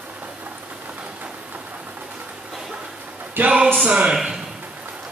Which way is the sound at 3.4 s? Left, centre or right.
Right.